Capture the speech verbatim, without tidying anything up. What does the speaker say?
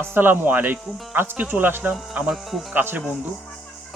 আসসালামু আলাইকুম। আজকে চলে আসলাম আমার খুব কাছের বন্ধু।